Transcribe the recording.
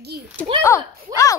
Oh.